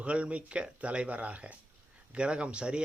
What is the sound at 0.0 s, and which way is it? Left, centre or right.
Speech, right.